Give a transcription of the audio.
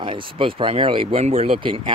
I suppose primarily when we're looking